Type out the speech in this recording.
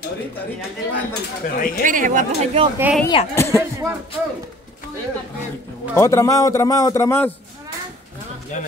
Mire, voy a pasar yo, que es ella. Otra más, otra más, otra más.